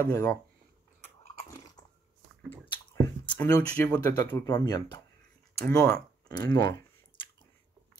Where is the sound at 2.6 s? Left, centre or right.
Centre.